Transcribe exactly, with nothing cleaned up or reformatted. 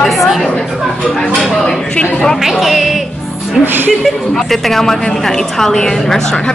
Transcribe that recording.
The scene. Hi, kids. Kita tengah makan dekat Italian restaurant. Have